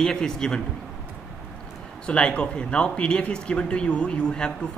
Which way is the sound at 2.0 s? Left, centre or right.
Centre.